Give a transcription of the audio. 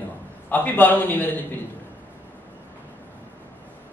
අපි බලමු නිවැරදි පිළිතුර.